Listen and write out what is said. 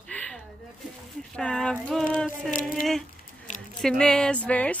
Pra você. Esse mês.